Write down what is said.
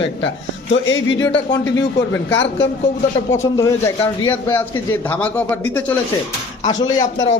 একটা। তো এই ভিডিওটা কন্টিনিউ করবেন, কার কোন কবুতরটা পছন্দ হয়ে যায়, কারণ রিয়াদ ভাই আজকে যে ধামাকা অফার দিতে চলেছে আসলেই আপনারা।